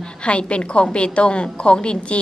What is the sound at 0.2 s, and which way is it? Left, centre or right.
A woman's voice, left.